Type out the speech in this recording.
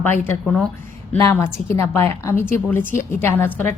বা এটার কোনো নাম আছে কিনা, বা আমি যে বলেছি এটা আনাজ করা।